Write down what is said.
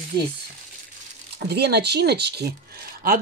Здесь две начиночки.